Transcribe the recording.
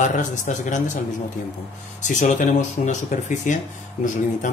Barras de estas grandes al mismo tiempo. Si solo tenemos una superficie, nos limitamos.